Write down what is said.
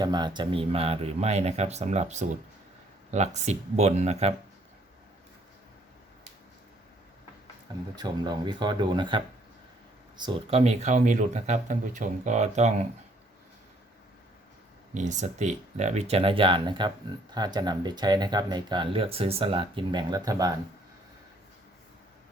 จะมีมาหรือไม่นะครับสำหรับสูตร หลัก10บนนะครับ ท่านผู้ชมลองวิเคราะห์ดูนะครับ สูตรก็มีเข้ามีหลุดนะครับ ท่านผู้ชมก็ต้อง มีสติและวิจารณญาณนะครับ ถ้าจะนำไปใช้นะครับในการเลือกซื้อสลากกินแบ่งรัฐบาล